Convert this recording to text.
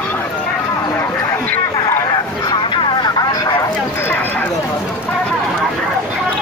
车子来了，请注意安全，谢谢。